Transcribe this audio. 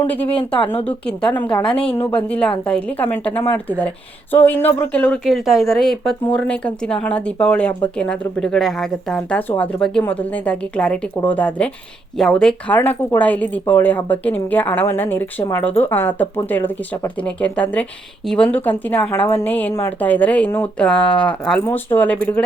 ಕೊಂಡಿದ್ದೀವಿ ಅಂತ ಅನ್ನೋದಕ್ಕಿಂತ ನಮ್ಗೆ ಹಣನೇ ಇನ್ನೂ ಬಂದಿಲ್ಲ ಅಂತ ಇಲ್ಲಿ ಕಮೆಂಟನ್ನು ಮಾಡ್ತಿದ್ದಾರೆ. ಸೊ ಇನ್ನೊಬ್ಬರು ಕೆಲವರು ಕೇಳ್ತಾ ಇದ್ದಾರೆ, 23ನೇ ಕಂತಿನ ಹಣ ದೀಪಾವಳಿ ಹಬ್ಬಕ್ಕೆ ಏನಾದರೂ ಬಿಡುಗಡೆ ಆಗುತ್ತಾ ಅಂತ. ಸೊ ಅದ್ರ ಬಗ್ಗೆ ಮೊದಲನೇದಾಗಿ ಕ್ಲಾರಿಟಿ ಕೊಡೋದಾದರೆ, ಯಾವುದೇ ಕಾರಣಕ್ಕೂ ಕೂಡ ಇಲ್ಲಿ ದೀಪಾವಳಿ ಹಬ್ಬಕ್ಕೆ ನಿಮಗೆ ಹಣವನ್ನು ನಿರೀಕ್ಷೆ ಮಾಡೋದು ತಪ್ಪು ಅಂತ ಹೇಳೋದಕ್ಕೆ ಇಷ್ಟಪಡ್ತೀನಿ. ಯಾಕೆ ಅಂತಂದರೆ ಈ ಒಂದು ಕಂತಿನ ಹಣವನ್ನೇ ಏನು ಮಾಡ್ತಾ ಇದ್ದಾರೆ, ಇನ್ನು ಆಲ್ಮೋಸ್ಟ್ ಅಲ್ಲೇ ಬಿಡುಗಡೆ.